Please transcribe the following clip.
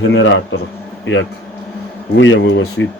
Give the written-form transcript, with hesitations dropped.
Генератор, як виявилось, від